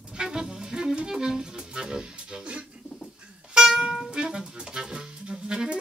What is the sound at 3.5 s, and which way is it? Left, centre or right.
Music, centre.